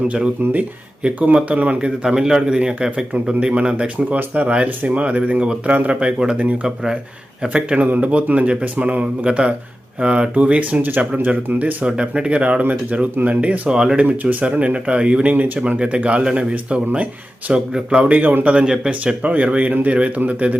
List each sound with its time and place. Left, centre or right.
1.0 s speech: right
2.0 s a man's voice: centre
3.9 s speech: right
4.4 s speech: right
11.6 s speech: right
13.7 s a man's voice: centre
14.0 s speech: right
15.3 s speech: right
16.0 s speech: right
18.1 s speech: right